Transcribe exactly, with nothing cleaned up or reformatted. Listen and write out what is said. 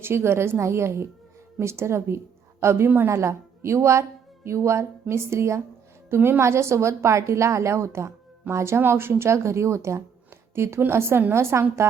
गरज नाही आहे मिस्टर अभि. अभि म्हणाला, You are you are Miss Riya. तुम्ही माझ्यासोबत पार्टीला आल्या होत्या, माझ्या मावशींच्या घरी होत्या. तिथून असं न सांगता.